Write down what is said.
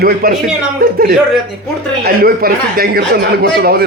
ಹೋಗಿ ಪರಿಸ್ಥಿತಿ ನೀನೇ ನಮ್ಗೆ ತಡಿ. ನೋಡ್ರಿ, ನೀವು ಕೂಡ್ತ್ರಿ ಇಲ್ಲಿ. ಅಲ್ಲಿ ಹೋಗಿ ಪರಿಸ್ಥಿತಿ ಹೆಂಗಿರ್ತದೆ ನನಗೆ ಗೊತ್ತದ, ಹೌದಿಲ್ಲ?